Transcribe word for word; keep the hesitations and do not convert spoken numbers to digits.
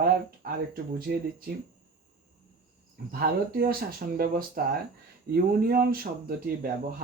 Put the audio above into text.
আর একটু বুঝিয়ে দিচ্ছি। ভারতীয় শাসন ব্যবস্থায় ইউনিয়ন শব্দটি ব্যবহার।